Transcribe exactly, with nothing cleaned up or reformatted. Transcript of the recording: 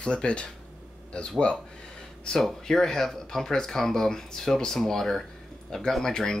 Flip it as well. So here I have a PumpRes combo. It's filled with some water. I've got my drain.